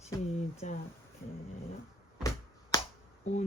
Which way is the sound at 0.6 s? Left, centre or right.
Left.